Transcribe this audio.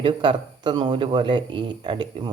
ഒരു കറുത്ത നൂല് പോലെ ഈ അടി.